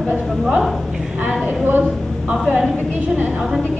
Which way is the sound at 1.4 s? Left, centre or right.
Right.